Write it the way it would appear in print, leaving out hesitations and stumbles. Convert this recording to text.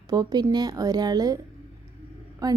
അപ്പോൾ പിന്നെ ഒരാൾ.